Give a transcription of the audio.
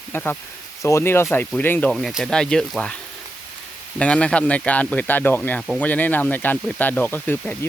นะครับโซนที่เราใส่ปุ๋ยเร่งดอกเนี่ยจะได้เยอะกว่า ดังนั้นนะครับในการเปิดตาดอกเนี่ยผมก็จะแนะนำในการเปิดตาดอกก็คือ 8